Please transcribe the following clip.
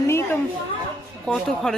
এমনি তো কত খরচ।